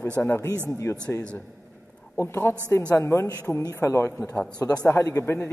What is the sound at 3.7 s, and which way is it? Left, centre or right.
A man's voice, left.